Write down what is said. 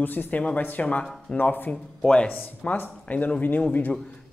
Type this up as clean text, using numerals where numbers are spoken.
O sistema vai se chamar Nothing OS, mas ainda não vi nenhum vídeo.